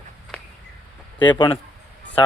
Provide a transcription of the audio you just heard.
તે પણ.